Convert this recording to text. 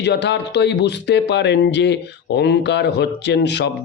যথার্থই বুঝতে পারেন যে ওঙ্কার হচ্ছেন শব্দ।